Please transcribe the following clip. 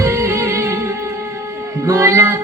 গোলাপ।